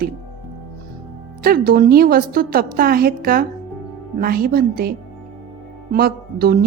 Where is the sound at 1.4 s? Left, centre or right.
Right.